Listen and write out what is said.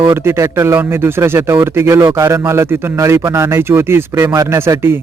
वरती ट्रॅक्टर लावून मी दुसऱ्या शेतावरती गेलो, कारण मला तिथून नळी पण आणायची होती स्प्रे मारण्यासाठी.